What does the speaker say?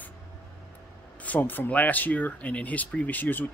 from last year and in his previous years with